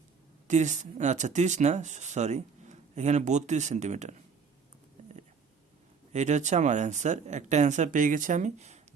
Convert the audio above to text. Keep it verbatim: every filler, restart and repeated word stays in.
তিরিশ, আচ্ছা তিরিশ না, সরি, এখানে বত্রিশ সেন্টিমিটার। এটা হচ্ছে আমার অ্যান্সার। একটা অ্যান্সার পেয়ে গেছি আমি।